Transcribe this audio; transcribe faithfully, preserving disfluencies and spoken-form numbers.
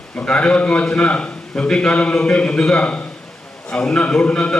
మా కార్యవర్గం వచ్చిన కొద్ది కాలంలోపే ముందుగా ఆ ఉన్న లోటునంతా.